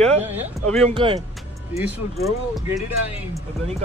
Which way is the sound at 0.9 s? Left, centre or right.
Centre.